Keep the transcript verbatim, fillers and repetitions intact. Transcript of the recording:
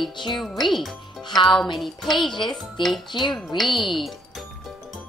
Did you read? How many pages did you read?